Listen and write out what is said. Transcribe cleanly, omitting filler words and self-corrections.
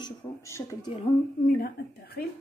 شوفوا الشكل ديالهم من الداخل.